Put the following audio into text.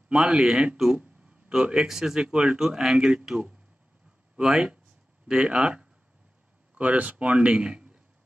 मान लिए हैं 2, तो x is equal to angle 2. Why? They are corresponding angle.